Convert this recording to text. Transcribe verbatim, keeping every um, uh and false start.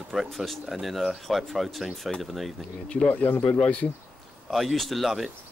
Breakfast and then a high protein feed of an evening. Yeah. Do you like young bird racing? I used to love it.